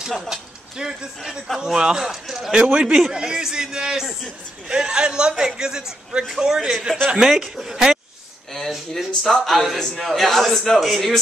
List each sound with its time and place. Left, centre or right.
0.3 s a man's voice: centre
2.6 s speech: right
2.9 s a man's voice: centre
8.5 s a man's voice: centre